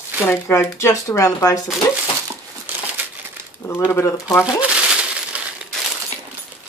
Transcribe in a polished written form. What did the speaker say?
Going to go just around the base of this with a little bit of the piping.